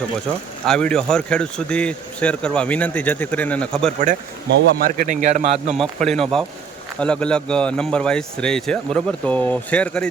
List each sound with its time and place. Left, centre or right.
0.6 s speech: centre
4.0 s a man's voice: right
5.7 s speech: centre